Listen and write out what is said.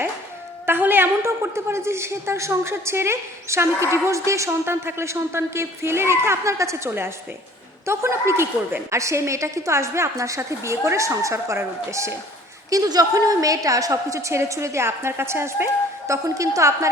তাহলে এমনটাও করতে পারে যে সে তার সংসার ছেড়ে স্বামীকে ডিভোর্স দিয়ে সন্তান থাকলে সন্তানকে ফেলে রেখে আপনার কাছে চলে আসবে। তখন আপনি কি করবেন? আর সেই মেয়েটা কিন্তু আসবে আপনার সাথে বিয়ে করে সংসার করার উদ্দেশ্যে। কিন্তু যখনই ওই মেয়েটা সবকিছু ছেড়ে ছুড়ে দিয়ে আপনার কাছে আসবে, তখন কিন্তু আপনার